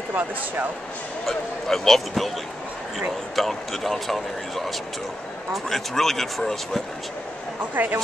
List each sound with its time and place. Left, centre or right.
1.2 s speech: centre
3.0 s speech: centre
3.4 s speech: centre
7.7 s speech: right